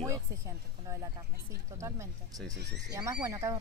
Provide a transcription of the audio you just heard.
Muy exigentes con lo de la carne, sí, totalmente. Sí. Y además, bueno, acá.